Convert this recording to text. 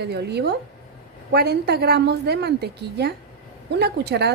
De olivo, 40 gramos de mantequilla, una cucharada.